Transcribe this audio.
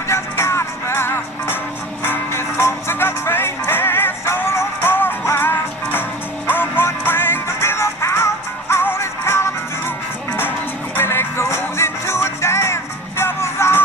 Just got a smile. His folks got faint solo for a while. Oh boy twang the rhythm out on his Kalamazoo. Willie goes into a dance, doubles.